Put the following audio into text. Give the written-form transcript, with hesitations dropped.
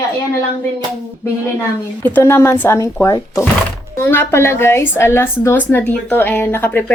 Kaya yan na lang din yung binili namin. Ito naman sa aming kwarto. Oo nga pala guys, 2:00 na dito and nakaprepare.